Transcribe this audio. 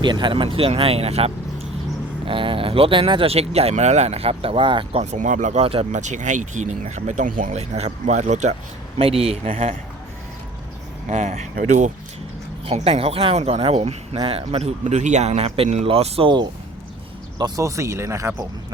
เปลี่ยนถ่ายน้ำมันเครื่องให้นะครับ รถเนี่ยน่าจะเช็คใหญ่มาแล้วแหละนะครับ แต่ว่าก่อนส่งมอบเราก็จะมาเช็คให้อีกทีหนึ่งนะครับ ไม่ต้องห่วงเลยนะครับ ว่ารถจะไม่ดีนะฮะ เดี๋ยวดู ของแต่งคร่าวๆกันก่อนนะครับผมนะฮะมาดูที่ยางนะครับเป็น Rosso 4เลยนะครับผม